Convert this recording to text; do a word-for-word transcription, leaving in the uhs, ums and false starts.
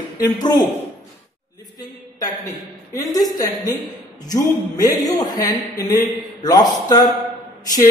Improve. Lifting technique. In this technique, you make your hand in a lobster shape.